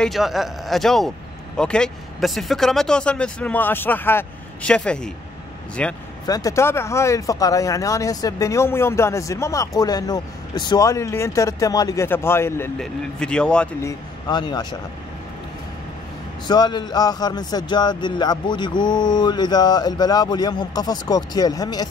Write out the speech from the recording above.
اجاوب، okay، بس الفكرة ما توصل مثل ما اشرحها شفهي. زين، فانت تابع هاي الفقرة. يعني أنا هسه بين يوم ويوم دا انزل، ما معقولة انه السؤال اللي انت ردته ما لقيته بهاي الفيديوهات اللي أنا ناشرها. السؤال الآخر من سجاد العبود يقول: إذا البلابل يمهم قفص كوكتيل هم.